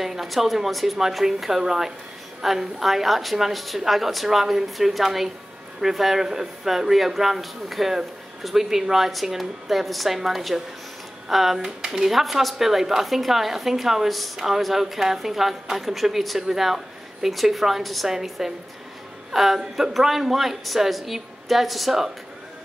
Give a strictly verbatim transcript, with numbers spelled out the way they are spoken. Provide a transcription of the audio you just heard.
I told him once he was my dream co-write, and I actually managed to, I got to write with him through Danny Rivera of, of uh, Rio Grande and Curb, because we'd been writing and they have the same manager. Um, and you'd have to ask Billy, but I think I, I think I was, I was okay. I think I, I contributed without being too frightened to say anything. Um, but Brian White says, you dare to suck.